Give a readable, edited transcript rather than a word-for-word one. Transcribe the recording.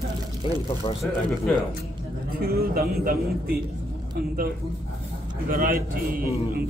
Eng ka versatile. Thil dang dang tih ang deuh, variety ang.